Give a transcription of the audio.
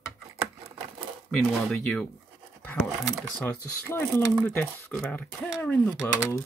Meanwhile, the power bank decides to slide along the desk without a care in the world.